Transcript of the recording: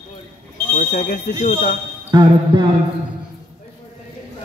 4 seconds to shoot, ah. Out of bounds.